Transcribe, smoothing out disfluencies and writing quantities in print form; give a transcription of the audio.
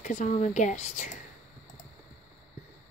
Because I'm a guest.